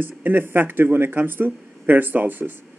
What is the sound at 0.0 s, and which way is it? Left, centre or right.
A man's voice, right.